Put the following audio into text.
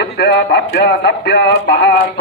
भव्य नव्य महा।